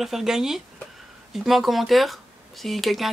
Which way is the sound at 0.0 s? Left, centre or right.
Centre.